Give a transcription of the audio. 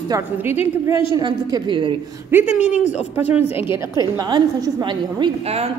Start with reading comprehension and vocabulary. Read the meanings of patterns again. اقرأ المعاني، خلينا نشوف معانيهم. Read and.